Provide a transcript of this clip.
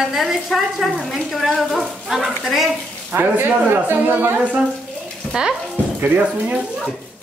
Andé de chacha, se me han quebrado dos, a los tres. ¿Qué decías de las uñas, Vanessa? ¿Ah? ¿Querías uñas?